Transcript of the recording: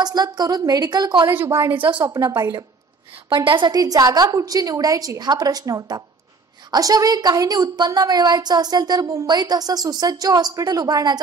मसलत करून medical college उभारणीचं स्वप्न पाहिलं, पण त्यासाठी जागा कुठची निवडायची हा प्रश्न होता. अशा वेळी काहींनी उत्पन्न मिळवायचं असेल तर मुंबईत असं सुसज्ज हॉस्पिटल उभारण्याचा.